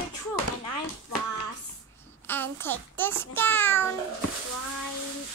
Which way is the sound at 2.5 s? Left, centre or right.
Centre.